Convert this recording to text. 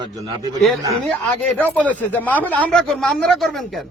উনি আগে এটাও বলেছে যে মাহফিল আমরা করবো, আপনারা করবেন কেন?